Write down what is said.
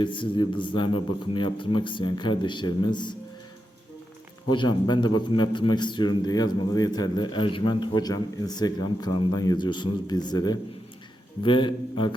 Ücretsiz yıldızname bakımı yaptırmak isteyen kardeşlerimiz "Hocam, ben de bakım yaptırmak istiyorum." diye yazmaları yeterli. Ercüment Hocam Instagram kanalından yazıyorsunuz bizlere. Ve